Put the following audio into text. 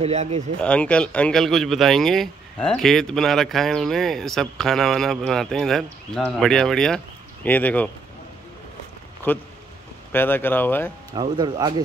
आगे से। अंकल कुछ बताएंगे? हैं? खेत बना रखा है इन्होंने, सब खाना वाना बनाते हैं इधर। ना, ना, बढ़िया बढ़िया। ये देखो खुद पैदा करा हुआ है। हाँ, उधर आगे।